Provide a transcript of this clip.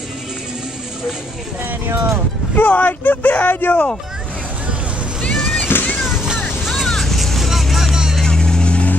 Nathaniel! Mike Nathaniel!